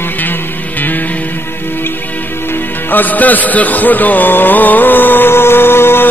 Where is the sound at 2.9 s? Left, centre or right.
Left.